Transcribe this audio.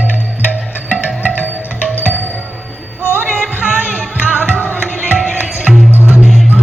ওরে ভাই, ফাগুন লেগেছে।